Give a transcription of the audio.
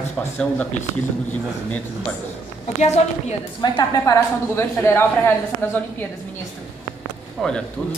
Participação da pesquisa no desenvolvimento do país. O que é as Olimpíadas? Como é que está a preparação do governo federal para a realização das Olimpíadas, ministro? Olha, todos